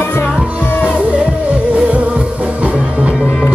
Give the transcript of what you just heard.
Time.